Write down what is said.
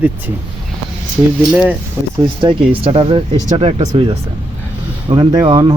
দিচ্ছি, সুইচ দিলে ওই সুইচটাই কি স্টার্টার একটা সুইচ আছে, ওখান থেকে অন।